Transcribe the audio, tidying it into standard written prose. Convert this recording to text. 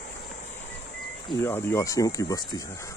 ये आदिवासियों की बस्ती है।